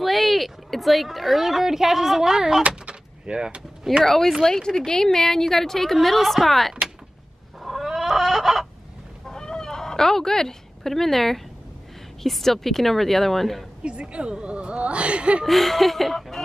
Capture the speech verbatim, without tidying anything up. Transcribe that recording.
Late. It's like the early bird catches the worm. Yeah. You're always late to the game, man. You gotta take a middle spot. Oh, good. Put him in there. He's still peeking over the other one. Yeah. He's like, oh.